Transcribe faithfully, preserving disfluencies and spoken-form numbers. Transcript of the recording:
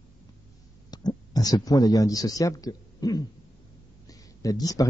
À ce point d'ailleurs indissociable que la disparition